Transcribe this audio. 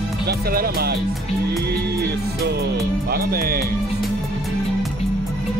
Desacelera mais. Isso! Parabéns!